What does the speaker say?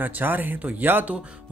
चाह रहे हैं तो या तो।